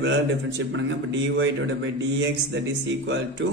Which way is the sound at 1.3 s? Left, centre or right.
Right.